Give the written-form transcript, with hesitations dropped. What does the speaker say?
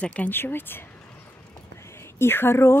Заканчивать. И хорош.